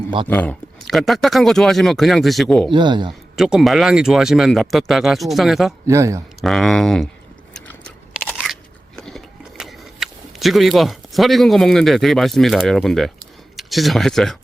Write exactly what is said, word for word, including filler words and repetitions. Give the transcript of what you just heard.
맛. 어. 그러니까 딱딱한 거 좋아하시면 그냥 드시고 예, 예. 조금 말랑이 좋아하시면 납뒀다가 숙성해서. 예, 예. 아. 지금 이거 설 익은 거 먹는데 되게 맛있습니다, 여러분들. 진짜 맛있어요.